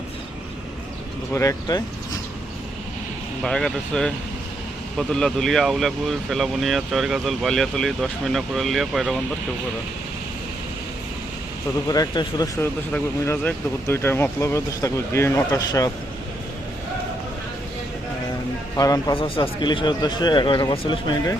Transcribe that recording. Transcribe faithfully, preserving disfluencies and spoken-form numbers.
দুপুর একটায়। বাহাঘাট হচ্ছে ফতুল্লা, দুলিয়া, আউলাপুর, ফেলাবুনিয়া, চরগাজল, বালিয়াতলি, দশমিনা, কুরালিয়া, পায়রাবন্দর, কেউপাড়া। তো দুপুর একটায় সুরেশ্বরের উদ্দেশ্যে থাকবে মিরাজ এক। দুপুর দুইটায় মতলবের উদ্দেশ্যে থাকবে গ্রিন ওয়াটার সাত। ফারহান পাঁচ আছে আজকে ইলিশের উদ্দেশ্যে এগারোটা পাঁচচল্লিশ মিনিটে।